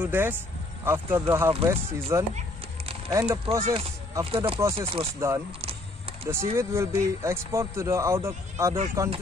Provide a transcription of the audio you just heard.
Days after the harvest season, and the process after the process was done, the seaweed will be exported to the other country.